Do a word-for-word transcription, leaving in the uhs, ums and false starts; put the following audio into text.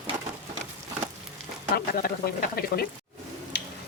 పెట్టేసుకోండి.